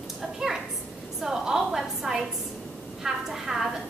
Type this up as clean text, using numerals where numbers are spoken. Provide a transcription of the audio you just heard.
Appearance. So all websites have to have